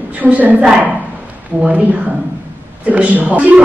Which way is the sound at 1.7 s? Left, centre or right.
Right.